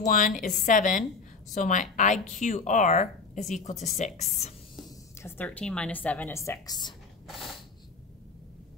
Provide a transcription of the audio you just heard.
1 is 7, so my IQR is equal to 6, because 13 minus 7 is 6.